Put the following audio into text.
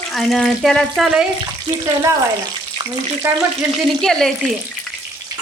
आणि त्याला चालय पीठ लावायला, म्हणजे ते काय मटेरियल तिने केलंय ते.